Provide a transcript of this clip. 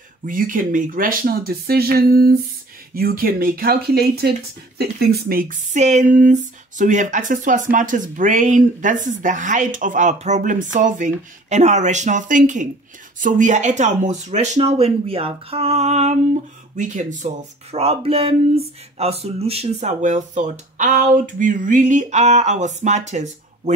You can make rational decisions. You can make calculated things make sense. So we have access to our smartest brain. This is the height of our problem solving and our rational thinking. So we are at our most rational when we are calm. We can solve problems. Our solutions are well thought out. We really are our smartest.